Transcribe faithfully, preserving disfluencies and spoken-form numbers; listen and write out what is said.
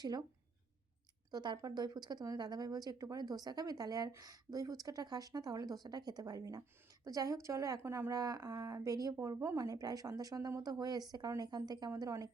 ছিল। তো তারপর দই ফুচকা, তোমাদের দাদাভাই বলছে একটু পরে ধোসা খাবি, তাহলে আর দই ফুচকাটা খাস না, তাহলে ধোসাটা খেতে পারবি না। তো যাই হোক চলো এখন আমরা বেরিয়ে পড়বো, মানে প্রায় সন্ধ্যা সন্ধ্যা মতো হয়ে এসছে, কারণ এখান থেকে আমাদের অনেক।